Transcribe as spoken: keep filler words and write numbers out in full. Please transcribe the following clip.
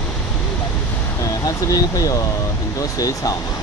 嗯，它这边会有很多水草嘛。